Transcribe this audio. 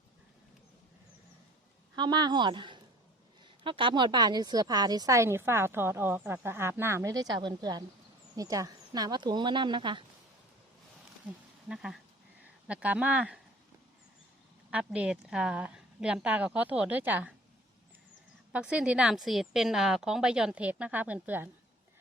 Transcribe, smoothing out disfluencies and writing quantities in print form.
เฮามาหอด เฮากลับหอดบ้าน เสื้อผ้าที่ใส่นี่ฟ้าวถอดออก แล้วก็อาบน้ำเลยเด้อจ้ะเพื่อนๆ นี่จ้ะ น้ำเอาถุงมานำนะคะ นี่นะคะ แล้วก็มาอัปเดต เหลื่อมตาก็ขอโทษด้วยจ้ะ วัคซีนที่น้ำฉีดเป็นของไบออนเทคนะคะเพื่อนๆ